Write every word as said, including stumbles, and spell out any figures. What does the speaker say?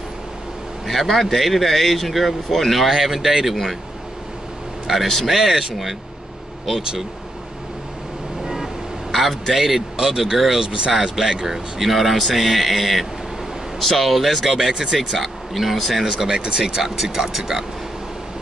Have I dated an Asian girl before? No, I haven't dated one. I done smashed one or two. I've dated other girls besides black girls. You know what I'm saying? And so let's go back to TikTok. You know what I'm saying? Let's go back to TikTok, TikTok, TikTok.